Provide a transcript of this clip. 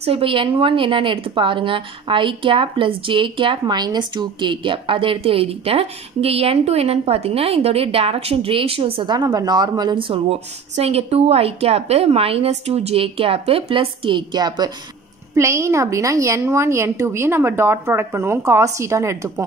So இப்போ n1 என்னன்னு எடுத்து பாருங்கள். I cap plus j cap minus 2 k cap, அதை எடுத்து எழுதிட்டேன். இங்கே n2 என்னன்னு பார்த்தீங்கன்னா இதோடைய டேரக்ஷன் ரேஷியோஸை தான் நம்ம நார்மல்னு சொல்லுவோம். ஸோ இங்கே 2 i cap minus 2 j cap plus k cap. Plane அப்படின்னா n1 n2வையும் நம்ம டாட் ப்ராடக்ட் பண்ணுவோம், காஸ் தீட்டான்னு எடுத்துப்போம்.